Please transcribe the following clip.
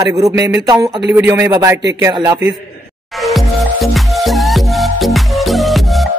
Group में। मिलता हूँ अगली वीडियो में, bye bye, take care, अल्लाह हाफिज़।